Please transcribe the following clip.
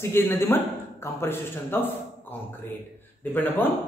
Fck is nothing but compressive strength of concrete. Depend upon.